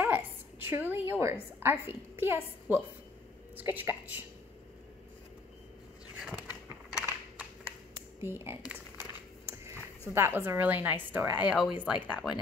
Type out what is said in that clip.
S. Truly yours, Arfie. P.S. Wolf. Scritch scratch. The end. So that was a really nice story. I always like that one.